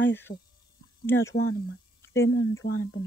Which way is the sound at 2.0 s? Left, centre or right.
Left.